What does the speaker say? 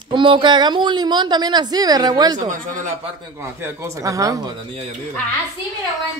Como que hagamos un limón también así, ve, revuelto. Esa manzana la parten con aquella cosa que trajo la niña Yanira. Ah, sí, mira, buen.